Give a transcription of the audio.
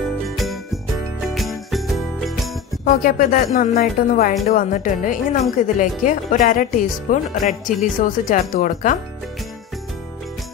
Okay, അപ്പോൾ ഇത് നന്നായിട്ടൊന്ന് വഴണ്ട് വന്നിട്ടുണ്ട്. ഇനി നമുക്കിതിലേക്ക് ഒരു അര teaspoon red chilli sauce ചേർത്ത് കൊടുക്കാം.